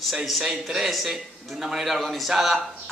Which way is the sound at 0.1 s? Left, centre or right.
Centre.